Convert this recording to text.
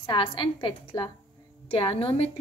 Saß ein Bettler, der nur mit